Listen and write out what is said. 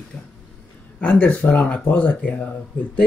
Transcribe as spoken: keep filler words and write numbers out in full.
Anders farà una cosa che a quel tempo